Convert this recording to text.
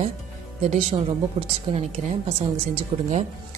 இந்த டிஷ் உங்களுக்கு ரொம்ப பிடிச்சிருக்குன்னு நினைக்கிறேன். பசங்களுக்கு செஞ்சு கொடுங்க.